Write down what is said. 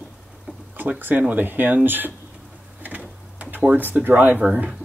Clicks in with a hinge towards the driver.